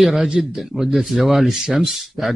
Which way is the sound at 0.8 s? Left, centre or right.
Centre.